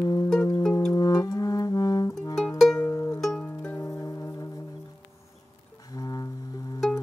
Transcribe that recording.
(no speech)